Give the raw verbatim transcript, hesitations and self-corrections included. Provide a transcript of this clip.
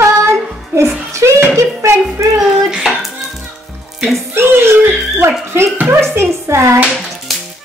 There's three different fruits. Let's see what three fruits inside.